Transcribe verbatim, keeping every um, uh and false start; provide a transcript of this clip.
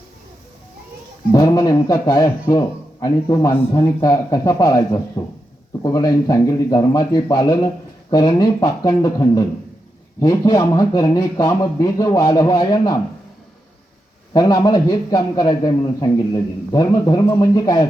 धर्म नेमका काय असतो आणि तो माणसाने का कसा पाळायचा असतो? तुकोबारायांनी सांगितले, धर्माचे पालन करणे पाखंड खंडन, हेचे आम्हा करणे काम बीज वाढवाया नाम. कारण आम्हाला हेच काम करायचं आहे म्हणून सांगितलं. धर्म धर्म म्हणजे काय?